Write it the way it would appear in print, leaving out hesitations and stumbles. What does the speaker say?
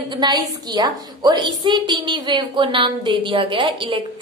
किया और इसी टीनी वेव को नाम दे दिया गया।